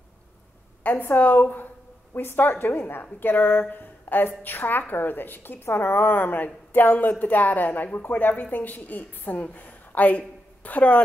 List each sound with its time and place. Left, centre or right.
1.1 s a woman's voice: left